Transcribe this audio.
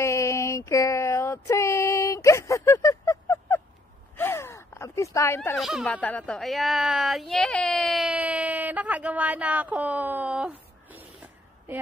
Twinkle, twinkle. Artistahin talaga itong bata na to. Ayan! Yay! Nakagawa na ako.